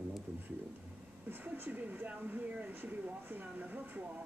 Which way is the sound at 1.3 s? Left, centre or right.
Right.